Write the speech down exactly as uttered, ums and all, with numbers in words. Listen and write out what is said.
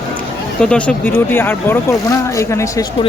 তো দর্শক, ভিডিওটি আর বড় করব না, এখানে শেষ করে।